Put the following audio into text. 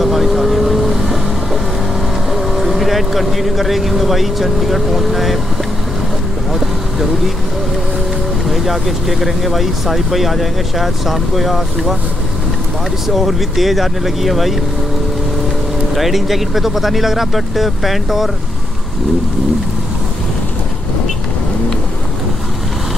बारिश आ रही है भाई। फिर भी राइड कंटिन्यू कर रहे हैं क्योंकि भाई चंडीगढ़ पहुंचना है बहुत ज़रूरी। वहीं जाके स्टे करेंगे भाई। साहिब भाई आ जाएंगे शायद शाम को या सुबह। बारिश और भी तेज़ आने लगी है भाई। राइडिंग जैकेट पे तो पता नहीं लग रहा, बट पैंट और।